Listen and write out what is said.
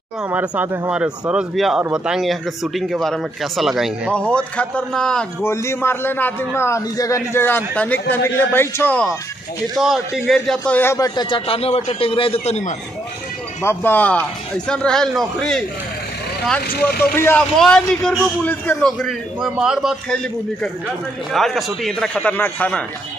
तो हमारे साथ है हमारे सरोज भैया और बताएंगे यहाँ के शूटिंग के बारे में कैसा लगा इन्हें। बहुत खतरनाक, गोली मार लेना आदमी मान, नी जगह नी जगह तनिक तनिक ले बैठो, नहीं तो टिंगेर जातो यह बैठे चट्टाने बैठे टिंगरे देतो नहीं मान। बाबा ऐसा रहे नौकरी कान छुआ तो भैया मैं नहीं करबो पुलिस के नौकरी, मैं मार बात खैली नहीं करबो। आज का शूटिंग इतना खतरनाक था ना।